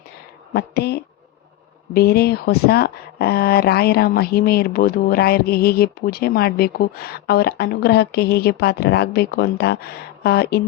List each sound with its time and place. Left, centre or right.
0.5 s speech: left